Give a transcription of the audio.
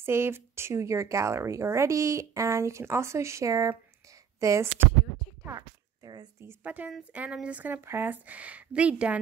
Saved to your gallery already, and you can also share this to TikTok. There is these buttons, and I'm just going to press the done.